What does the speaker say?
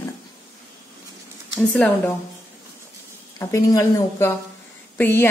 മനസ്സിലാവുണ്ടോ? അപ്പൊ നിങ്ങൾ നോക്കുക, ഇപ്പൊ ഈ